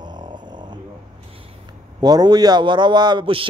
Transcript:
وروى أبو.